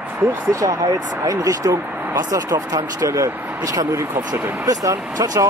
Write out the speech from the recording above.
Hochsicherheitseinrichtung, Wasserstofftankstelle. Ich kann nur den Kopf schütteln. Bis dann. Ciao, ciao.